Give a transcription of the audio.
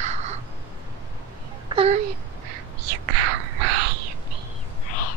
You got my favorite.